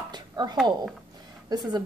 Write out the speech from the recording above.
Or whole. This is a